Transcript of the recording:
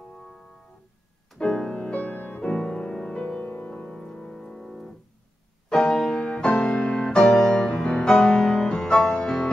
(no speech)